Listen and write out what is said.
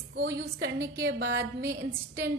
इसको यूज़ करने के बाद में इंस्टेंट।